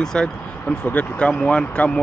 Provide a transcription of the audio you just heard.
Inside. Don't forget to come one, come.